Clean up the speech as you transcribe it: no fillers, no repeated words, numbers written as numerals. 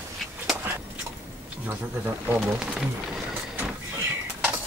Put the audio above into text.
Obo.